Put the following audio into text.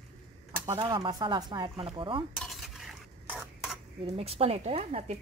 அப்போ தான் மசாலாஸ்லாம் ஆட் பண்ண போகிறோம். இது மிக்ஸ் பண்ணிவிட்டு நான்.